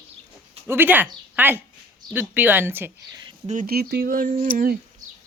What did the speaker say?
ઊભી થા, હાલ, દૂધ પીવાનું છે, દૂધ પીવાનું.